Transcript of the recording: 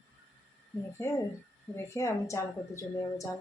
মেখে রেখে আমি চান করতে চলে যাবো। চান।